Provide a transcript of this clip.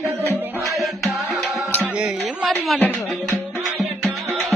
ఏం మాటలు మాట్లాడుతున్నావు?